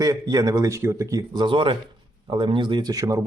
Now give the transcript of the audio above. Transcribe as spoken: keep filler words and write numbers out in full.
Є невеличкі от такі зазори, але мені здається, що на роботі.